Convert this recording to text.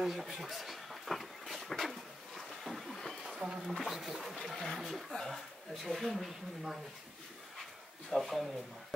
Şapkan.